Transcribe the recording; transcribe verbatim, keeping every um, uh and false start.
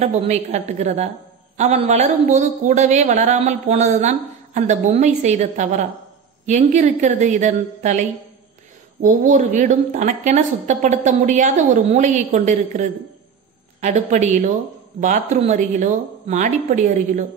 பொம்மை காட்டுகிறதா? அவன் வளரும்போது கூடவே வளராமல் போனதுதான் அந்த பொம்மை செய்த தவறா? எங்கிருக்கிறது இதன் தலை? ஒவ்வொரு வீடும் தனக்கென சுத்தப்படுத்த முடியாத ஒரு மூலையை கொண்டிருக்கிறது. அடுப்படியிலோ, பாத்ரூம் அருகிலோ, மாடிப்படி அருகிலோ.